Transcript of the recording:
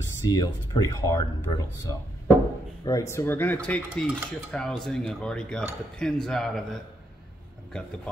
Seal. It's pretty hard and brittle, so. All right, so we're gonna take the shift housing. I've already got the pins out of it. I've got the